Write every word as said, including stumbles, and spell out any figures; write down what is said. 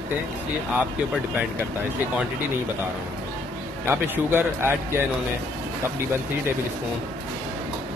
हैं, इसलिए आपके ऊपर डिपेंड करता है, इसलिए क्वांटिटी नहीं बता रहा हूँ। यहाँ पे शुगर ऐड किया इन्होंने तकरीबन three table spoon.